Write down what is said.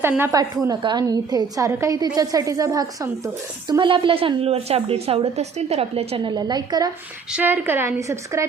त्यांना पाठवू नका. आणि इथे सारं काही तिच्यासाठीचा भाग संपतो. तुम्हाला आपल्या चॅनलवरचे अपडेट्स आवडत असतील तर आपल्या चॅनलला लाईक करा, शेअर करा आणि सबस्क्राईब.